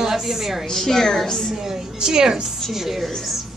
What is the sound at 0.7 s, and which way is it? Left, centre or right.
Speech, centre.